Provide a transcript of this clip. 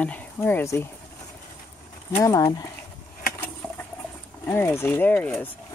Where is he? Come on. Where is he? There he is.